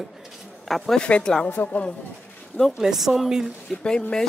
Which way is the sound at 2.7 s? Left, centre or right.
Centre.